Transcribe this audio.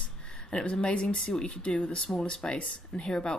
And it was amazing to see what you could do with a smaller space and hear about